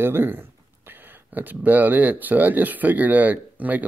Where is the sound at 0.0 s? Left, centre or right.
Right.